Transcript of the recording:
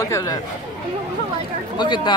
Look at it. Look at that.